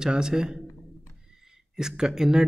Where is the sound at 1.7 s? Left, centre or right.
Centre.